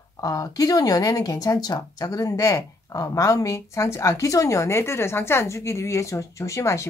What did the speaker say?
기존 연애는 괜찮죠. 자, 그런데 마음이 상처, 기존 연애들은 상처 안 주기 위해 조심하시고.